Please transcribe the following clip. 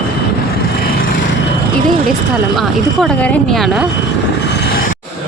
ഇത് എവിടെ സ്ഥലം? ഇത് കൊടകര തന്നെയാണ്.